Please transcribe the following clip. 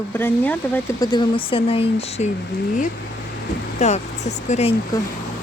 Вбрання. Давайте подивимося на інший бік. Так, це скоренько.